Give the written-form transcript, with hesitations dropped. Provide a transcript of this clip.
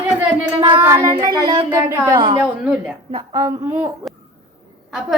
നാലെണ്ണം കാലില്ല, ഒന്നുമില്ല. അപ്പൊ.